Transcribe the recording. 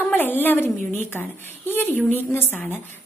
നമ്മളെല്ലാവരും യുണീക്കാണ്. ഈ ഒരു യുണീക്നെസ് ആണ്.